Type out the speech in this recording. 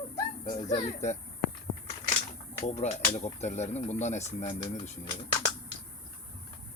Ve özellikle Kobra helikopterlerinin bundan esinlendiğini düşünüyorum.